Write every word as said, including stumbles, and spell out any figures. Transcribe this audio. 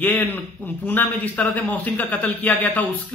ये पूना में जिस तरह से मोहसिन का कत्ल किया गया था उस।